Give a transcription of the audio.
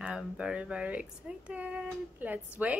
I'm very, very excited. Let's wait.